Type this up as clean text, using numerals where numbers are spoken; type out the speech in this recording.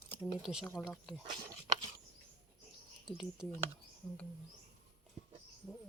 Ganito siya kalaki. Ito dito yan. Ang ganyan. Buo.